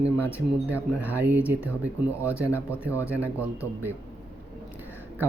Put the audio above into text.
মাঝে মধ্যে আপনার হারিয়ে যেতে হবে কোনো অজানা পথে, অজানা গন্তব্যে।